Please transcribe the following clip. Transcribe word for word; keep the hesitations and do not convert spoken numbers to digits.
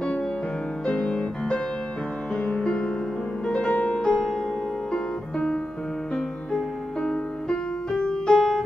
(no speech)